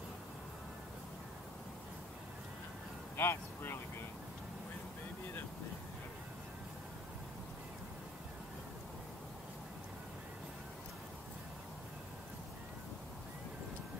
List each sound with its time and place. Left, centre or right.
3.2 s speech: left